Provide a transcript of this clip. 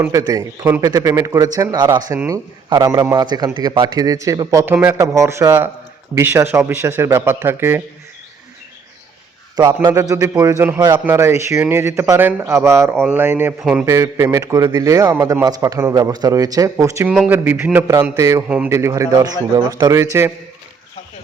ফোনপেতে পেমেন্ট করেছেন আর আসেননি, আর আমরা মাছ এখান থেকে পাঠিয়ে দিয়েছি। এবার প্রথমে একটা ভরসা, বিশ্বাস অবিশ্বাসের ব্যাপার থাকে। তো আপনাদের যদি প্রয়োজন হয় আপনারা এসেও নিয়ে যেতে পারেন, আবার অনলাইনে ফোনপে পেমেন্ট করে দিলে আমাদের মাছ পাঠানোর ব্যবস্থা রয়েছে। পশ্চিমবঙ্গের বিভিন্ন প্রান্তে হোম ডেলিভারি দেওয়ার সুব্যবস্থা রয়েছে।